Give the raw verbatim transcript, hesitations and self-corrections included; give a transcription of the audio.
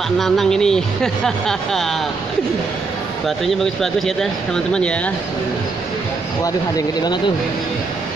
Nanang ini. Batunya bagus-bagus ya teman-teman ya. Waduh, ada yang gede banget tuh.